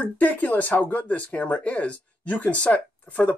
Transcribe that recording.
Ridiculous how good this camera is. You can set for the